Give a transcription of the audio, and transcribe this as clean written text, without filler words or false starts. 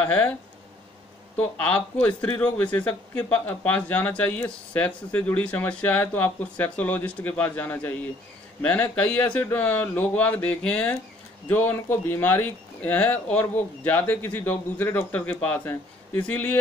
है तो आपको स्त्री रोग विशेषज्ञ के पास जाना चाहिए। सेक्स से जुड़ी समस्या है तो आपको सेक्सोलॉजिस्ट के पास जाना चाहिए। मैंने कई ऐसे लोग वाग देखे हैं जो उनको बीमारी है और वो जाते किसी दूसरे डॉक्टर के पास हैं। इसीलिए।